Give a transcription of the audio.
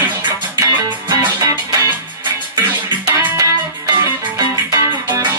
(no speech)